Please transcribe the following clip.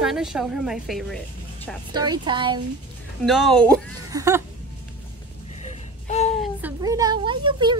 Trying to show her my favorite chapter. Story time. No. Sabrina, why you be